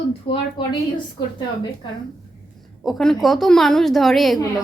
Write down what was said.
ধোয়ার পরে ইউজ করতে হবে, কারণ ওখানে কত মানুষ ধরে এগুলো।